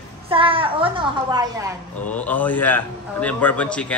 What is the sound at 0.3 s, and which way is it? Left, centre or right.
A woman's voice, centre.